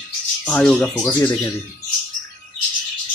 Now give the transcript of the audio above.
हाँ, ये हो गया फोकस, ये देखें जी।